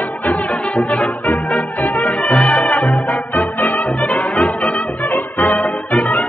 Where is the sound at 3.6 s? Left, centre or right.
Left.